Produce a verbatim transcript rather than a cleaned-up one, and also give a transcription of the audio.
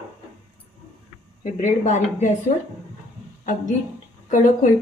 हे ब्रेड बारीक गॅसवर अगदी कडक होई.